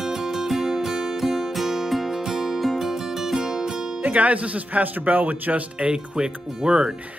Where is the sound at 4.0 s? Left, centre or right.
Right.